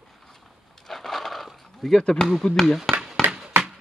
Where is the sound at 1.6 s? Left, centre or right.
Centre.